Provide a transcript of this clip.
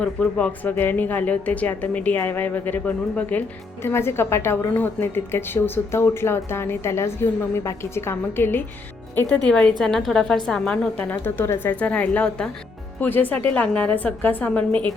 भरपूर बॉक्स वगैरे निघाले होते, जे आता मी DIY वगैरे बनवून बघेल. इथे माझे कपाट आवरून होत नाही तितक्यात शिवसुद्धा उठला होता आणि त्यालाच घेऊन मग मी बाकीची कामं केली. इथं दिवाळीचा ना थोडाफार सामान होता ना, तर तो रचायचा राहिला होता. पूजेसाठी लागणारा सगळा सामान मी.